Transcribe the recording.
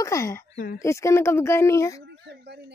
का है तो इसके अंदर कभी गए नहीं है।